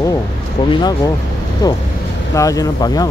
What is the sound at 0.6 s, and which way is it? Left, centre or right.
Speech, centre.